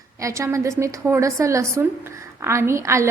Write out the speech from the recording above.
याच्यामध्येच मी थोडंसं लसूण आणि आलं.